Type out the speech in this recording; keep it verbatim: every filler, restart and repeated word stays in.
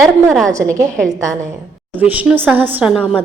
ಧರ್ಮರಾಜನಿಗೆ ಹೇಳ್ತಾನೆ. ವಿಷ್ಣು ಸಹಸ್ರನಾಮ.